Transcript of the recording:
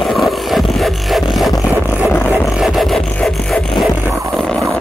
(no speech)